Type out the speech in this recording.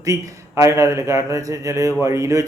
ആയിട്ടുണ്ടായിരുന്നില്ല. കാരണം വെച്ച് കഴിഞ്ഞാൽ വഴിയിൽ വെച്ച്.